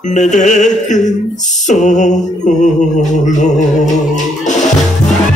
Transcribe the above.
Me dejen solo.